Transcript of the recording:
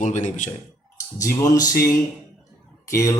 বলবেন এই বিষয়ে? জীবন সিং কে।